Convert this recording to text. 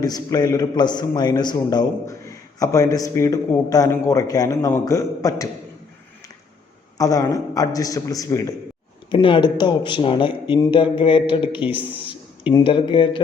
ഡിസ്പ്ലേയിലൊരു പ്ലസും മൈനസും ഉണ്ടാവും. അപ്പോൾ അതിന്റെ സ്പീഡ് കൂട്ടാനും കുറയ്ക്കാനും നമുക്ക് പറ്റും. അതാണ് അഡ്ജസ്റ്റബിൾ സ്പീഡ്. പിന്നെ അടുത്ത ഓപ്ഷനാണ് integrated keys. Integrated.